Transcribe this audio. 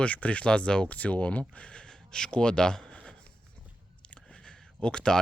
Також прийшла з аукціону Шкода Октавія.